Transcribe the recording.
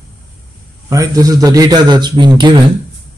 Right, this is the data that's been given.